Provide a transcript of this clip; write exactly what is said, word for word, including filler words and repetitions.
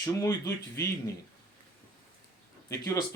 Чому йдуть війни, які